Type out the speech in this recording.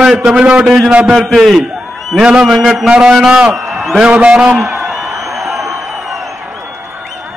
9వ division అభ్యర్థి నీలం వెంకటనారాయణ దేవదానం.